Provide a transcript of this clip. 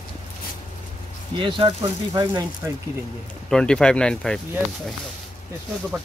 ये सर 2595 की रेंज है। 2595 की रेंज में। इसमें दुपट्टा।